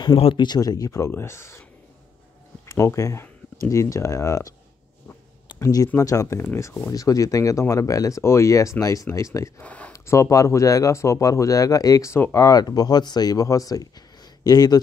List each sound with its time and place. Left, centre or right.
0.0 s speech: left
0.6 s speech: left
5.6 s speech: left
9.6 s speech: centre
9.9 s speech: left